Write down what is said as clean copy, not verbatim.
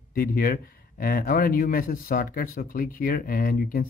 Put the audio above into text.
did here. And I want a new message shortcut, so click here and you can